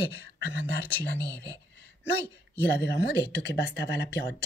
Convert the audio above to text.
A mandarci la neve. Noi gliel'avevamo detto che bastava la pioggia.